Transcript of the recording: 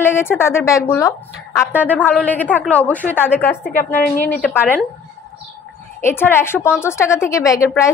লেগেছে তাদের ব্যাগগুলো। আপনাদের ভালো লেগে থাকলে অবশ্যই তাদের কাছ থেকে আপনারা নিয়ে নিতে পারেন। এছাড়া 150 টাকা থেকে ব্যাগের প্রাইস।